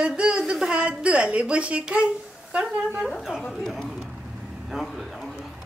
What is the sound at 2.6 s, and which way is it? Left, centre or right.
Speech, centre.